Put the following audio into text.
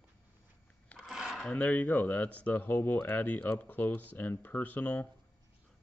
And there you go. That's the Hobo Addy up close and personal.